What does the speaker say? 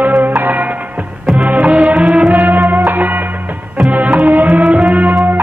(no speech)